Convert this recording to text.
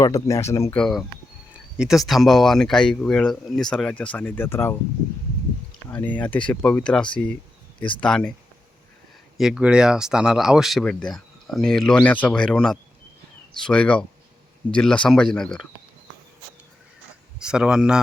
वाटत नाही असं नेमकं इथंच थांबावं आणि काही वेळ निसर्गाच्या सानिध्यात राहावं. आणि अतिशय पवित्र अशी हे स्थान आहे. एक वेळ या स्थानाला अवश्य भेट द्या. आणि लोण्याचा भैरवनाथ, सोयगाव, जिल्हा संभाजीनगर. सर्वांना.